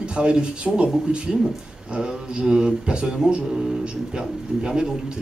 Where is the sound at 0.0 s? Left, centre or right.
Right.